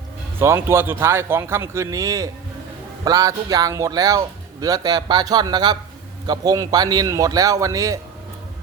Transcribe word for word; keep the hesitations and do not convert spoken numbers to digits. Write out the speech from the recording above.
สองตัวสุดท้ายของค่ำคืนนี้ ปลาทุกอย่างหมดแล้ว เหลือแต่ปลาช่อนนะครับกระพงปลานิลหมดแล้ววันนี้